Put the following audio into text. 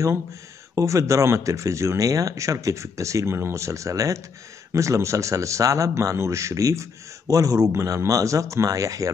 وفي الدراما التلفزيونية شاركت في الكثير من المسلسلات مثل مسلسل الثعلب مع نور الشريف، والهروب من المأزق مع يحيى.